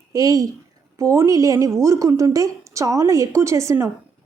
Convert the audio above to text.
ఏయ్ పోనీలే అని ఊరుకుంటుంటే చాలా ఎక్కువ చేస్తున్నావు.